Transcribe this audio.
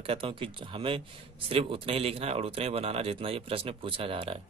कहता हूँ कि हमें सिर्फ उतना ही लिखना है और उतना ही बनाना जितना ये प्रश्न पूछा जा रहा है।